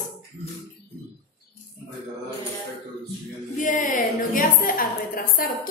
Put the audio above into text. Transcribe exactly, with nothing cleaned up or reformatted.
Retardar el efecto del crecimiento. Bien, lo que hace al retrasar.